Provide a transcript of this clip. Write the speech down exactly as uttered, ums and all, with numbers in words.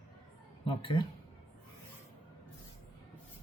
Okay.